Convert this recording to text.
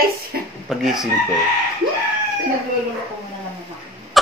Pagising ko, Pinagluloko mo na naman ako.